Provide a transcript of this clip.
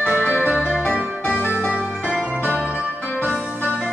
(no speech)